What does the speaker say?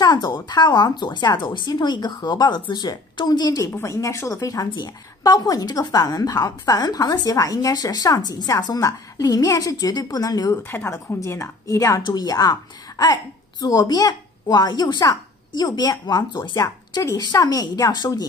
上走，它往左下走，形成一个合抱的姿势。中间这一部分应该收的非常紧，包括你这个反文旁，反文旁的写法应该是上紧下松的，里面是绝对不能留有太大的空间的，一定要注意啊！哎，左边往右上，右边往左下，这里上面一定要收紧。